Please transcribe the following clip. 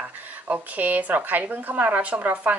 โอเคสำหรับใครที่เพิ่งเข้ามารับชมรับฟัง